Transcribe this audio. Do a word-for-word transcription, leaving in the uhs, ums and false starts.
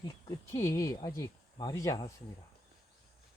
이 끝이 아직 마르지 않았습니다.